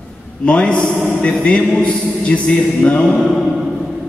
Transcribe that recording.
Nós devemos dizer não.